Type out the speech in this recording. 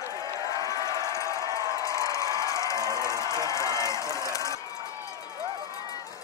Ball is kept by quarterback.